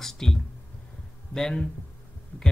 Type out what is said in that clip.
Then you can